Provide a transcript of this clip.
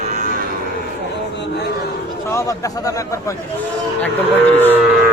সব বেচা দাম একবার 35। একদম 35।